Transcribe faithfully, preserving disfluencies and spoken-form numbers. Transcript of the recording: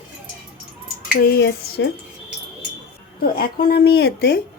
হয়েই এসছে। তো এখন আমি এতে